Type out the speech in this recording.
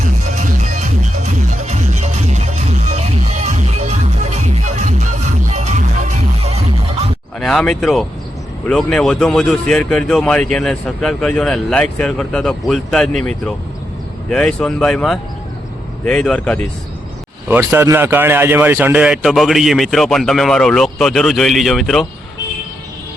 અને હા મિત્રો, બ્લોગને વધુમાં વધુ શેર કરી દો, મારી ચેનલ સબસ્ક્રાઈબ કરજો અને લાઇક શેર કરતા તો ભૂલતા જ નહીં મિત્રો. જય સોનબાઈમાં, જય દ્વારકાધીશ. વરસાદના કારણે આજે મારી સન્ડે રાઈડ તો બગડી ગઈ મિત્રો, પણ તમે મારો વ્લોગ તો જરૂર જોઈ લીજો મિત્રો.